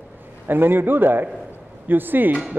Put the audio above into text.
And when you do that, you see the